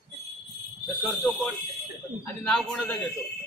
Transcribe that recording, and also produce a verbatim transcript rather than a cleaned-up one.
तर करतो कोण आणि नाव कोणाचं घेतो?